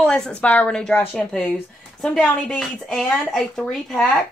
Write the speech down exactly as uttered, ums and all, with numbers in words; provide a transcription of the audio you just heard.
Essence BioRenew Dry Shampoos, some Downy Beads, and a three-pack.